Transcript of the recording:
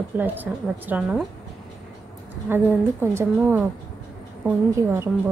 அடுப்பில் வச்சிடணும். அது வந்து கொஞ்சமாக பொங்கி வரும்போது.